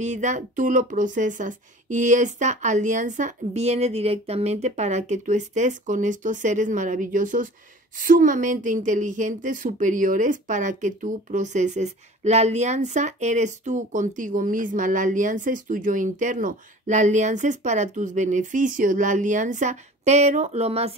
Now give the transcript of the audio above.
Vida, tú lo procesas y esta alianza viene directamente para que tú estés con estos seres maravillosos, sumamente inteligentes, superiores, para que tú proceses. La alianza eres tú contigo misma, la alianza es tu yo interno, la alianza es para tus beneficios, la alianza, pero lo más